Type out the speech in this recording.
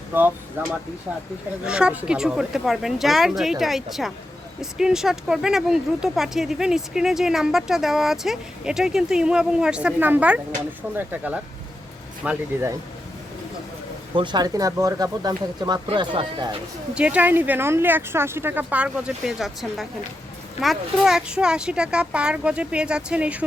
Top, জামা, T shirt, টি শার্টের জন্য বেশি সব কিছু ভালো হবে। করতে পারবেন, যার সুন্দর একটা যেইটা ইচ্ছা। স্ক্রিনশট করবেন এবং দ্রুত পাঠিয়ে দিবেন। স্ক্রিনে যে নাম্বারটা দেওয়া আছে, এটাই কিন্তু ইমো এবং হোয়াটসঅ্যাপ নাম্বার। দেখেন, অনেক সুন্দর একটা colour, multi design, ফুল 3.5 হাত বহরের কাপড়, দাম থাকছে মাত্র 180 টাকা। যেটাই নেবেন অনলি 180 টাকা পার গজে পেয়ে যাচ্ছেন। দেখেন, মাত্র 180 টাকা পার গজে পেয়ে যাচ্ছেন এই।